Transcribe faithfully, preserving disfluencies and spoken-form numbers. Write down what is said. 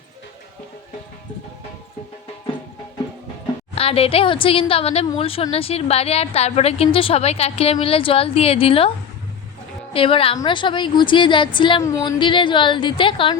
আর এটাই হচ্ছে কিন্তু আমাদের মূল সন্ন্যাসীর বাড়ি। আর তারপরে কিন্তু সবাই কাকিরা মিলে জল দিয়ে দিল। এবার আমরা সবাই গুছিয়ে যাচ্ছিলাম মন্দিরে জল দিতে, কারণ।